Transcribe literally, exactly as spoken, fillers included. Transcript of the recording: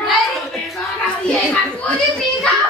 ये पूरी पी।